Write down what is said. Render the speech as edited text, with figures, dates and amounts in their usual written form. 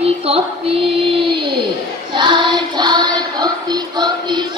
Coffee. Chai chai coffee coffee.